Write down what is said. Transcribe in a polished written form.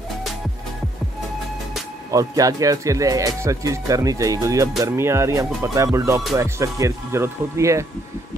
और क्या क्या इसके लिए एक्स्ट्रा चीज़ करनी चाहिए, क्योंकि अब गर्मियाँ आ रही हैं, आपको पता है बुलडॉग को एक्स्ट्रा केयर की ज़रूरत होती है।